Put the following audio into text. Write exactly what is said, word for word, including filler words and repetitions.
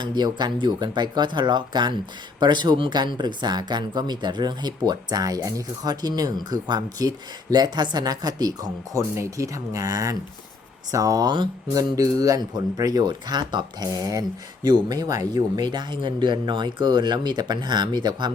เดียวกันอยู่กันไปก็ทะเลาะกัน ประชุมกันปรึกษากันก็มีแต่เรื่องให้ปวดใจ อันนี้คือข้อที่ หนึ่ง คือความคิดและทัศนคติของคนในที่ทำงาน สอง. เงินเดือนผลประโยชน์ค่าตอบแทน อยู่ไม่ไหวอยู่ไม่ได้เงินเดือนน้อยเกิน แล้วมีแต่ปัญหามีแต่ความ